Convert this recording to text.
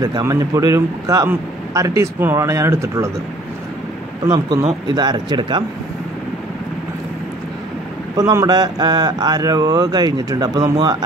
എടുക്കാം. മഞ്ഞൾപ്പൊടി ഒരു അര ടീസ്പൂണോളാണ് ഞാൻ എടുത്തിട്ടുള്ളത്. അപ്പോൾ നമുക്കൊന്ന് ഇത് അരച്ചെടുക്കാം. അപ്പോൾ നമ്മുടെ അരവ് കഴിഞ്ഞിട്ടുണ്ട്. അപ്പോൾ നമ്മൾ